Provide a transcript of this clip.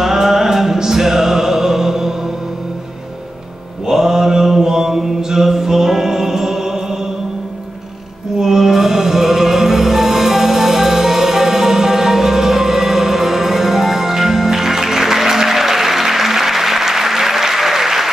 Myself, what a wonderful world.